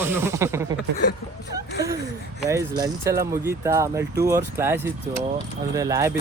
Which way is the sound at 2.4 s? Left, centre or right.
Centre.